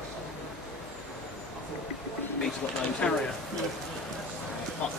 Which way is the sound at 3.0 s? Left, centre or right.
Left.